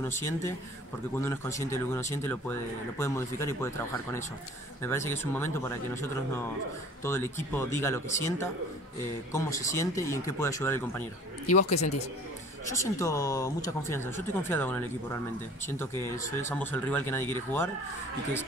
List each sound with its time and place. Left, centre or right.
0.0 s speech: centre
11.5 s speech: left
12.7 s speech: centre